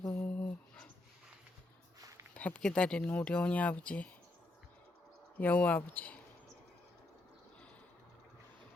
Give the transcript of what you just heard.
밥 기다리는 우리 온이 아버지, 여우 아버지.